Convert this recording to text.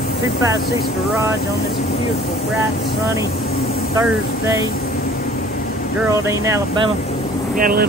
256 Garage on this beautiful, bright, sunny Thursday, Geraldine, Alabama. Got a little